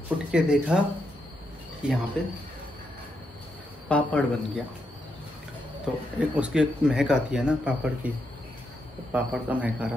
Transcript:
उठ के देखा यहाँ पे पापड़ बन गया। तो एक उसकी एक महक आती है ना पापड़ की, तो पापड़ का महक आ रहा।